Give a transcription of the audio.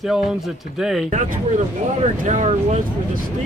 Still owns it today. That's where the water tower was for the steam.